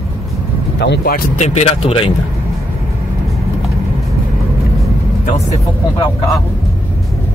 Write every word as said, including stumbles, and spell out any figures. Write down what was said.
Tá um quarto de temperatura ainda. Então, se você for comprar um carro,